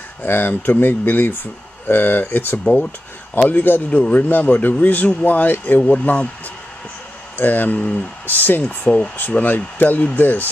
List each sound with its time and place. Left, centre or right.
0.2 s speech: left
2.6 s speech: centre
3.3 s speech: left
3.9 s speech: left
4.3 s speech: left
7.3 s speech: left